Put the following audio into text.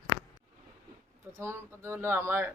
প্রথম হলো আমার।